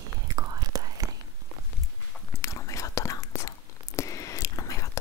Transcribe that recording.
E corda aerei. Non ho mai fatto danza, non ho mai fatto.